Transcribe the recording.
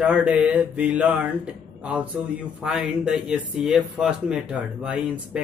Yesterday we learned also you find the HCF first method by